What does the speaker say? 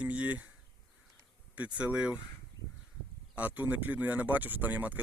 Сім'ї підселив. А ту неплідну я не бачив, що там є матка.